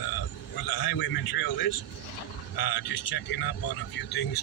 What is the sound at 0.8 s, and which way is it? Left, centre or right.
Speech, left.